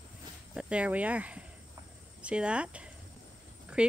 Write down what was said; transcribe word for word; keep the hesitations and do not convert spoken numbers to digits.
But there we are. See that?